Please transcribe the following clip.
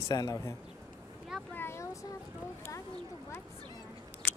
Sand out here. Yeah, but I also have to go back in the wet sand.